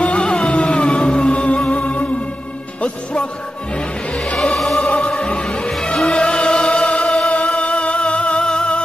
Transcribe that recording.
اصرخ اصرخ.